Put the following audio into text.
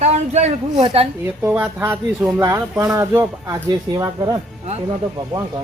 વાતાવરણ જોઈએ શું હતા ને? એ તો વાત સાચી સોમલાલ, પણ જો આ જે સેવા કરે ને, એનો તો ભગવાન.